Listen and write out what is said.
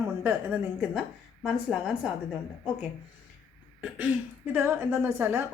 ഉണ്ട് എന്ന് നിങ്ങൾക്കിന്ന് മനസ്സിലാകാൻ സാധ്യതയുണ്ട്. ഓക്കെ, ഇത് എന്താണെന്ന് വെച്ചാൽ